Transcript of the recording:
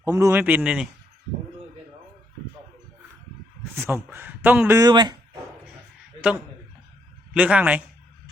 ผมดูไม่เป็นเลยนี่ ผมดูไม่เป็นหรอก สมต้องรื้อไหม ต้อง รื้อข้างไหน?